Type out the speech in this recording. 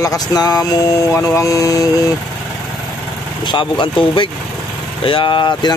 Lakas na mo ano ang sabog ang tubig. Kaya tinang